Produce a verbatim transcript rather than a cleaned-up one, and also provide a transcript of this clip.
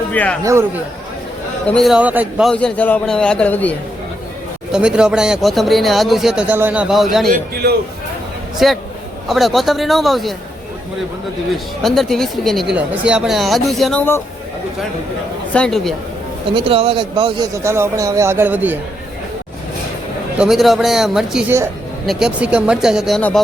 નેવું રૂપિયા. તો મિત્રો, હવે કંઈક ભાવ છે ને, ચાલો આપણે હવે આગળ વધીએ. તો મિત્રો, આપણે અહીંયા કોથમરી અને આદુ છે, તો ચાલો એના ભાવ જાણીએ. શેઠ, આપણે કોથમરીનો ભાવ છે? પંદરથી વીસ. પંદરથી વીસ રૂપિયાની કિલો. પછી આપણે આદુ છે, એનો ભાવ? સાઠ રૂપિયા. તો મિત્રો, હવે કંઈક ભાવ છે, તો ચાલો આપણે હવે આગળ વધીએ. તો મિત્રો, આપણે મરચી છે ને કેપ્સિકમ મરચાં છે, તો એનો ભાવ.